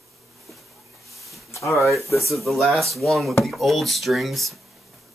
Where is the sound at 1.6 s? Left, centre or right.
Centre.